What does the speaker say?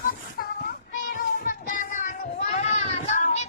ไม่รู้เหมือนกันนะหนูว่าเริ่ม